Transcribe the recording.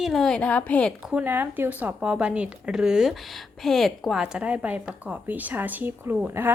เลยนะคะเพจครูน้ำติวสอบปบัณฑิต หรือเพจกว่าจะได้ใบประกอบวิชาชีพครูนะคะ